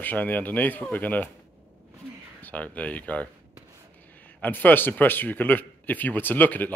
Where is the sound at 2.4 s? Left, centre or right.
Left.